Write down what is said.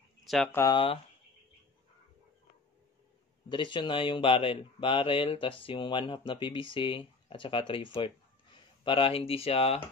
Tsaka diretso na yung barrel. Barrel, tas yung 1/2 na PVC, at saka 3/4. Para hindi siya